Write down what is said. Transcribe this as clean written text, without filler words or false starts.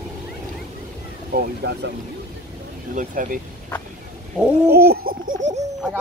Oh, he's got something. He looks heavy. Oh!